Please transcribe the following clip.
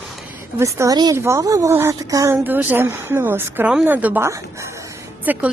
В історії Львова була така дуже, ну, скромна доба. Це коли